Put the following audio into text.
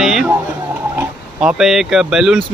वहाँ पे एक बैलून्स।